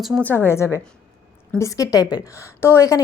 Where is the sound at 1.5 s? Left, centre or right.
Left.